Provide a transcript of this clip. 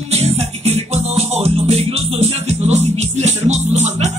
Mensaje que recuerdo hoy, lo peligroso es gracioso, lo difícil es hermoso, lo más grande.